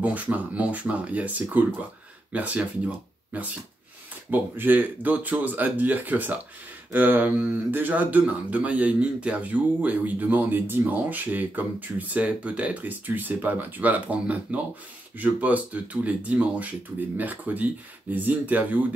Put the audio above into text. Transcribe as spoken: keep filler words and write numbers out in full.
Bon chemin, mon chemin, yes, c'est cool quoi. Merci infiniment, merci. Bon, j'ai d'autres choses à te dire que ça. Euh, déjà, demain, demain il y a une interview, et oui, demain on est dimanche, et comme tu le sais peut-être, et si tu le sais pas, ben, tu vas l'apprendre maintenant, je poste tous les dimanches et tous les mercredis les interviews.